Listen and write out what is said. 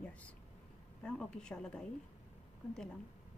Yes. Parang okay siya lagay. Konti lang.